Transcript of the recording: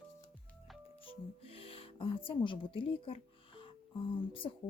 Це може бути лікар, психолог.